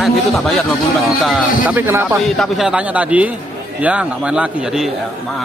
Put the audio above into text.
Itu tak bayar 24 juta. Tapi kenapa? Tapi saya tanya tadi, ya nggak main lagi, jadi maaf.